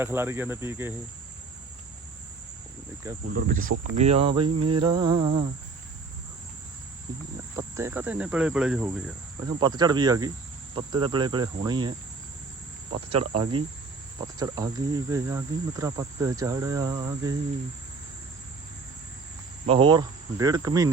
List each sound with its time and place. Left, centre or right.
0.0 s cricket: centre
3.3 s cricket: right
7.5 s speech: centre
9.5 s cricket: centre
19.6 s cricket: centre